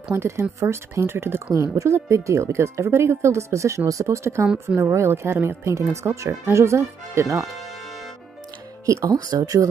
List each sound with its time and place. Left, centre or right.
0.1 s speech: right
1.5 s speech: right
8.8 s speech: right